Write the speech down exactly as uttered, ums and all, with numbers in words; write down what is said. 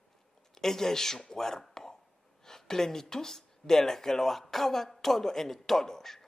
Ella es su cuerpo, plenitud del que lo acaba todo en todos.